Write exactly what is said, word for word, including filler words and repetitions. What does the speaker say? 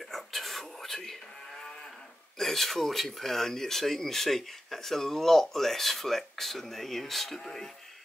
Up to forty. There's forty pound, so you can see that's a lot less flex than there used to be.